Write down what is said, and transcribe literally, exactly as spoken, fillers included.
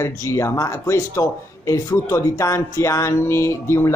Energia, ma questo è il frutto di tanti anni di un